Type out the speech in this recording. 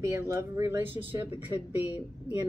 Be a love relationship. It could be,